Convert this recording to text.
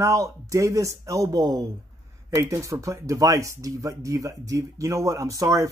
Out Device Elbow. Hey, thanks for playing. Device. You know what? I'm sorry.